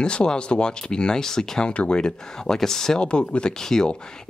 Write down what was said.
And this allows the watch to be nicely counterweighted, like a sailboat with a keel.